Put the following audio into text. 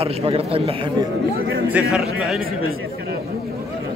خرج بقرة طيب محل بها زي خرج معينك في بيت.